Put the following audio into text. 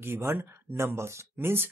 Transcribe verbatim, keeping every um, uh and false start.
Given numbers. Means